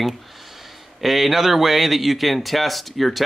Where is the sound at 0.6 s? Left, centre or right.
Centre.